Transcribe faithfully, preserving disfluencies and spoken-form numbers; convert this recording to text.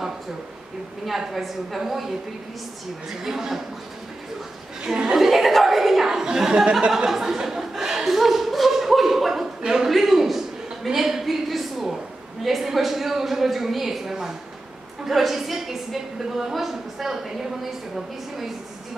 Актер. И меня отвозил домой, я перекрестилась. Я вот так, я не трогай меня! Ой, ой, вот, я клянусь, меня это перетрясло. Я с ним больше не делала, уже вроде умею, все нормально. Короче, Светка себе, когда было можно, поставила тонированные стекла. Если мы издевались.